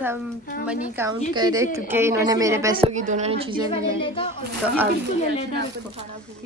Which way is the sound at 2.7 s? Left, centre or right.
Right.